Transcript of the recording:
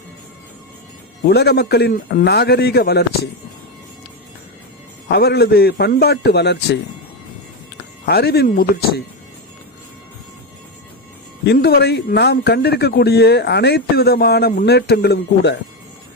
உலக மக்களின் நாகரீக வளர்ச்சி, அவர்களது பண்பாட்டு வளர்ச்சி, அறிவின் முதிர்ச்சி, இன்று வரை நாம் கண்டிருக்கக்கூடிய அனைத்து விதமான முன்னேற்றங்களும் கூட.